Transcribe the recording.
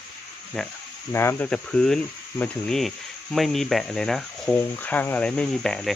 เนี่ยน้ำตั้งแต่พื้นมาถึงนี่ไม่มีแบะเลยนะโครงข้างอะไรไม่มีแบะเลย